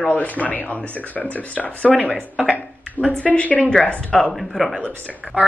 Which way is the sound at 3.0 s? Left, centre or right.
Left.